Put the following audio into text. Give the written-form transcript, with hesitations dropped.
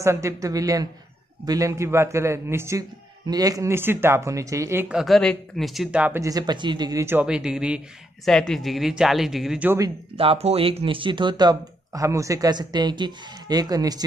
संतृप्त विलयन की बात करें, एक निश्चित ताप होनी चाहिए। अगर एक निश्चित ताप है जैसे 25 degree, 24 degree, 37 degree, 40 degree, जो भी ताप हो एक निश्चित हो, तब हम उसे कह सकते हैं कि एक निश्चित।